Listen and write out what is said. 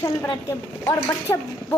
रहते और बच्चे।